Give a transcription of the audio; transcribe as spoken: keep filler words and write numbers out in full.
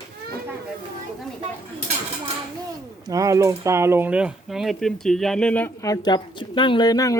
อ่าลงตาลงเร็วน้องไอติมขี่ยานเล่นแล้วเอาจับนั่งเลยนั่ง